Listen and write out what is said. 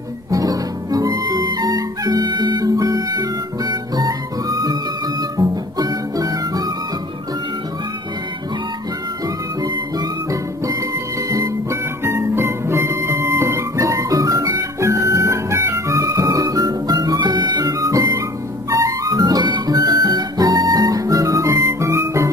(no speech)